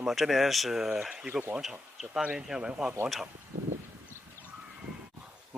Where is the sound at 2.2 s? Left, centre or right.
Centre.